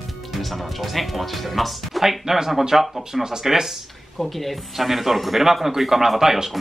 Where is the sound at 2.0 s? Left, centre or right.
Centre.